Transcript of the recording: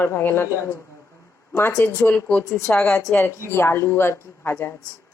ভাগেনা তো মাছের ঝোল, কচু শাক আছে, আর কি আলু আর কি ভাজা আছে।